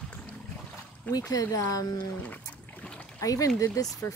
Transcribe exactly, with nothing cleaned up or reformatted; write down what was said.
We could, um, I even did this for